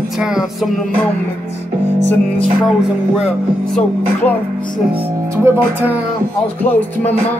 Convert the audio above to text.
Time, some of the moments, sitting in this frozen world, so closest to our time, I was close to my mom.